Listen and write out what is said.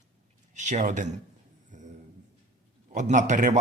Ще одна перевага.